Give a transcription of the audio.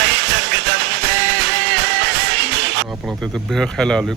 आपण आता इथे भेळ खायला आलोय.